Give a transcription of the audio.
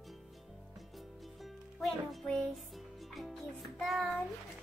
Bueno, pues aquí están.